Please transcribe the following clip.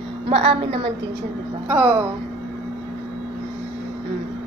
Maamin naman din siya, di ba? Oo. Mm.